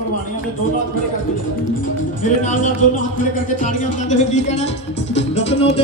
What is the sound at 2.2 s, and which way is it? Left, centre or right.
Speech, left.